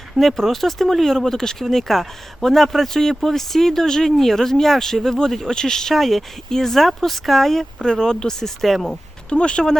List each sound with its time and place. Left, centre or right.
0.2 s speech: centre
8.6 s speech: centre
9.3 s speech: left